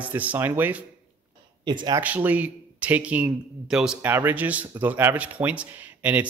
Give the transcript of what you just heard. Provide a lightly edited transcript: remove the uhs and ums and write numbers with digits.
This sine wave, it's actually taking those averages, those average points, and it's